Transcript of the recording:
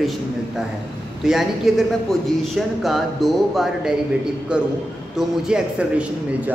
मिलता है। तो यानी कि अगर मैं पोजीशन का दो बार डेरिवेटिव करूं तो मुझे एक्सेलरेशन मिल जाता।